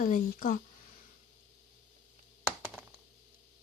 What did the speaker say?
되니까.